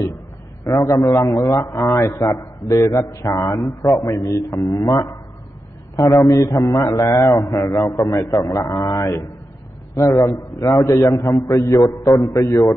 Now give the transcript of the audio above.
เรากำลังละอายสัตว์เดรัจฉาน เพราะไม่มีธรรมะ ถ้าเรามีธรรมะแล้ว เราก็ไม่ต้องละอาย และเราจะยังทำประโยชน์ตนประโยชน์